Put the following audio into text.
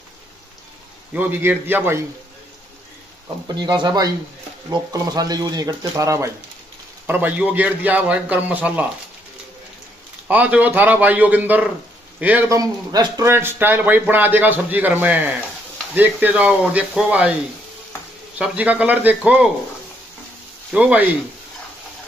यो भी गेर दिया भाई, कंपनी का सा भाई, लोकल मसाले यूज नहीं करते थारा भाई। और भाई यो गेर दिया भाई गरम मसाला। आज यो थारा भाई योगिंदर एकदम रेस्टोरेंट स्टाइल भाई बना देगा सब्जी घर में। देखते जाओ, देखो भाई सब्जी का कलर देखो, क्यों भाई।